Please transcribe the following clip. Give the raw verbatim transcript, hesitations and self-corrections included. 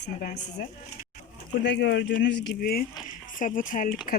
Ben size. Burada gördüğünüz gibi sabo terlik.